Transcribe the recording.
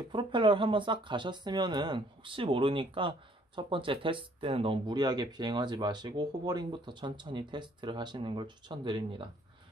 프로펠러를 한번 싹 가셨으면은 혹시 모르니까 첫 번째 테스트 때는 너무 무리하게 비행하지 마시고 hovering부터 천천히 테스트를 하시는 걸 추천드립니다.